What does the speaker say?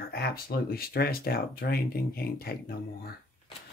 Absolutely stressed out, drained, and can't take no more.